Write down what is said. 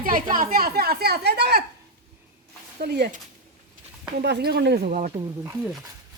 আছে আছে আছে আছে দাঁড়া চলিয়ে। তোমার বাসিকে কোনটা গেছো আবার টুকুর করে কি হলো?